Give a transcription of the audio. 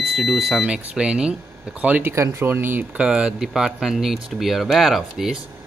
To do some explaining. The quality control department needs to be aware of this.